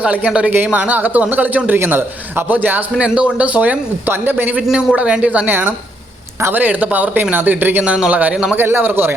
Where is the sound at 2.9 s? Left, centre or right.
Centre.